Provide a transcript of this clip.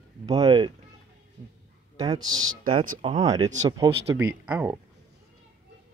But that's odd. It's supposed to be out.